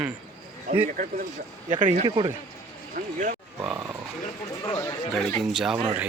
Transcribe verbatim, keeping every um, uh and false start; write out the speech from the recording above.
ಯಾಕಡೆ ಹಿಂಗೆ ಕೊಡ್ರಿ. ವಾವ್, ಬೆಳಗಿನ ಜಾವ ನೋಡ್ರಿ.